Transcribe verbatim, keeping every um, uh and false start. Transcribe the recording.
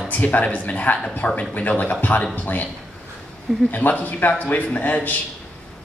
Tip out of his Manhattan apartment window like a potted plant. And lucky he backed away from the edge.